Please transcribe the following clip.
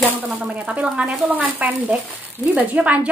teman-teman ya, tapi lengannya tuh lengan pendek. Jadi bajunya panjang.